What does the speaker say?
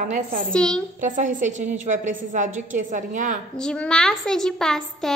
Né, Sarinha? Sim. Para essa receita a gente vai precisar de quê, Sarinha? De massa de pastel.